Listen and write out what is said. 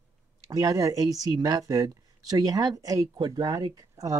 The idea of AC method. So you have a quadratic.